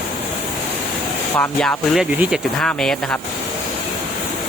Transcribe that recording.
ความยาวพื้นเรียบอยู่ที่ 7.5 เมตรนะครับ